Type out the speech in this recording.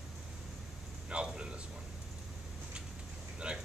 Now I'll put in this one. And then I can